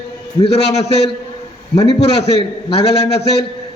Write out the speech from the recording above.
मिझोराम असेल, मणिपूर असेल, नागालँड असेल.